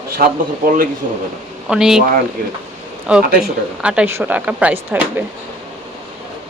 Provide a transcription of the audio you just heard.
7 বছর পরলে কিছু হবে না। অনেক। ওয়ারেন্টি। ওকে। 2800 টাকা। 2800 টাকা প্রাইস থাকবে।